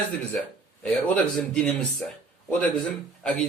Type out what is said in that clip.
Bize. Eğer o da bizim dinimizse, o da bizim.